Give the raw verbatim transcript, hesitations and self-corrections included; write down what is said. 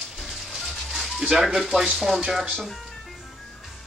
Is that a good place for him, Jackson?